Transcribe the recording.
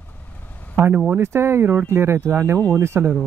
ఆయన ఓనిస్తే ఈ road clear అవుతుంది, ఆయనేమో ఓనిస్తలేరు.